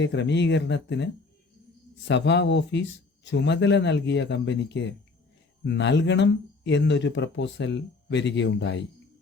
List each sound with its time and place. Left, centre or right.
0.0 s speech: left
2.0 s speech: left